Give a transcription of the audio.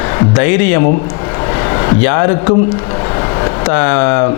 தைரியமும் யாருக்கும்.